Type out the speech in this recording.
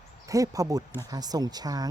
เทพบุตรนะคะส่งช้าง